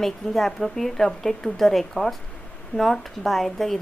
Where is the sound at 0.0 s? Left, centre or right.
Centre.